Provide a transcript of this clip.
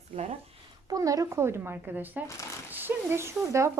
Bunları koydum arkadaşlar. Şimdi şurada.